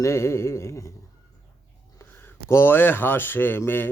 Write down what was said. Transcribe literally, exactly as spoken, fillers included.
কয় হাসেমে।